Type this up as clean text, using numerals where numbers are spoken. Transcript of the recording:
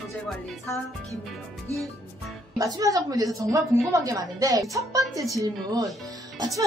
소재관리사 김명희입니다. 맞춤 화장품에 대해서 정말 궁금한 게 많은데 첫 번째 질문, 맞춤